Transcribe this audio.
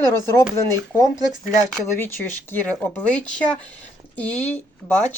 Розроблений комплекс для чоловічої шкіри обличчя і бачите.